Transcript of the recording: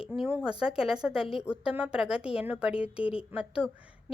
ನೀವು ಹೊಸ ಕೆಲಸದಲ್ಲಿ ಉತ್ತಮ ಪ್ರಗತಿಯನ್ನು ಪಡೆಯುತ್ತೀರಿ ಮತ್ತು.